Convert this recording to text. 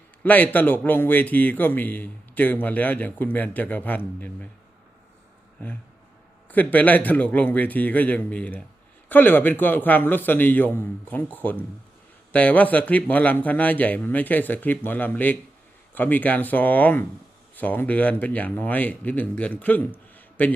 ไล่ตลกลงเวทีก็มีเจอมาแล้วอย่างคุณแมนจักรพันธ์เห็นไหม ขึ้นไปไล่ตลกลงเวทีก็ยังมีนะเขาเรียกว่าเป็นความรสนิยมของคน แต่ว่าสคริปต์หมอลำคณะใหญ่มันไม่ใช่สคริปต์หมอลำเล็ก เขามีการซ้อม2 เดือนเป็นอย่างน้อยหรือ1 เดือนครึ่งเป็น